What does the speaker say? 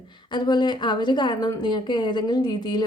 അതുപോലെ അവർ കാരണം നിങ്ങൾക്ക് ഏതെങ്കിലും രീതിയിൽ